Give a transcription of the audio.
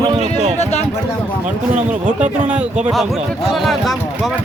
তুলনামূলক কম, মানে তুলনামূলক ভুট্টার তুলনায় গমের দাম কম। দাম গমের।